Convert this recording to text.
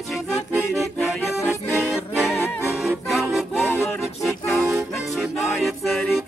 Запиликает на скрипке, с голубого ручейка начинается река.